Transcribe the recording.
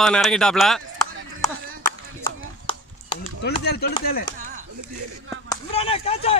இறங்கிட்டாப்ல. 97 97.